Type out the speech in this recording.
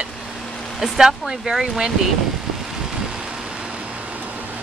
It's definitely very windy.